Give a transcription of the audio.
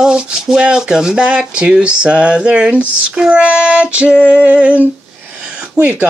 Welcome back to Southern Scratchin'. We've got